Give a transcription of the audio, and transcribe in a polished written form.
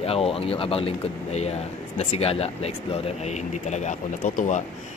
Ako, ang iyong abang lingkod ay nasigala na explorer ay hindi talaga ako natutuwa.